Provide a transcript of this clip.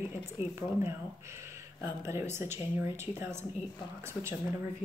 It's April now, but it was the January 2008 box, which I'm going to review.